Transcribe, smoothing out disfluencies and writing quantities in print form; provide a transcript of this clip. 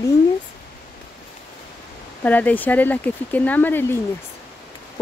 Para deixar elas que fiquem amarelinhas.